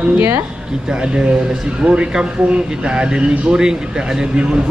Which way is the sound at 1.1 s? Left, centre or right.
Centre.